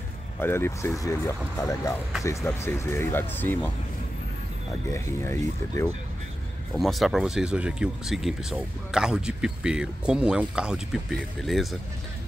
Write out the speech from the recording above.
Olha ali pra vocês verem ali, ó, como tá legal. Não sei se dá pra vocês verem aí lá de cima, ó. A guerrinha aí, entendeu? Vou mostrar pra vocês hoje aqui o seguinte, pessoal. O carro de pipeiro. Como é um carro de pipeiro, beleza?